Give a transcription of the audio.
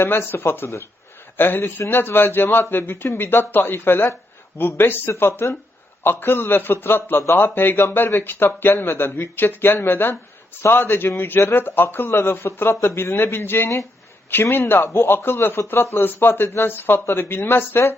Temel sıfatıdır. Ehli sünnet vel cemaat ve bütün bidat taifeler bu beş sıfatın akıl ve fıtratla daha peygamber ve kitap gelmeden, hüccet gelmeden sadece mücerret akılla ve fıtratla bilinebileceğini, kimin de bu akıl ve fıtratla ispat edilen sıfatları bilmezse.